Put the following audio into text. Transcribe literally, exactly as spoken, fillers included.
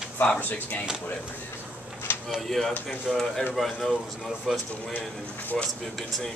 five or six games, whatever it is? Uh, yeah, I think uh, everybody knows in order for us to win and for us to be a good team,